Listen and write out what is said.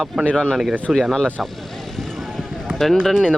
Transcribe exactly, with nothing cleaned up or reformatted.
Stop பண்ணிடுவான்னு நினைக்கிறேன் சூர்யா. நல்ல stop. ரெண்டு ரன் இந்த.